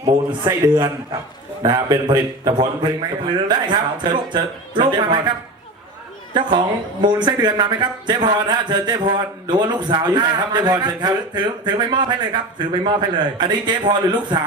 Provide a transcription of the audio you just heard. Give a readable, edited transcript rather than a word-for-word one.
มูลไส้เดือน นะฮะเป็นผลิตผล ไหมหรือ ได้ครับเชิญเชิญ ลูกมาไหมครับ เจ้าของมูลไส้เดือนมาไหมครับ เจ๊พรฮะเชิญเจ๊พรหรือว่าลูกสาวอยู่ไหนครับเจ๊พรเชิญครับ ถือไปมอบให้เลยครับ ถือไปมอบให้เลย อันนี้เจ๊พรหรือลูกสาว